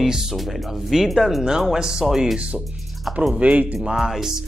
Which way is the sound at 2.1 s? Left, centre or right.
Centre.